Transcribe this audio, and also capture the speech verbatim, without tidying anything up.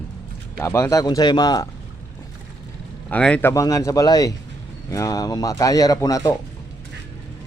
Tabang ta kung sa'y ma angay tabangan sa balay nga makaya ra po nato.